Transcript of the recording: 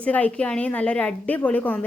കഴിക്കുകയാണെങ്കിൽ നല്ലൊരു അടിപൊളി.